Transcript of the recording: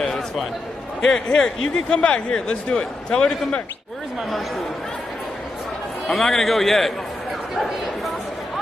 That's fine. Here, you can come back. Here, let's do it. Tell her to come back. Where is my merch booth? I'm not gonna go yet.